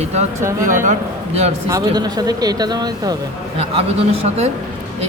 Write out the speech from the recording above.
এটা হচ্ছে pay order দেওয়ার সিস্টেম। আবেদনের সাথে কি এটা জমা দিতে হবে? হ্যাঁ, আবেদনের সাথে।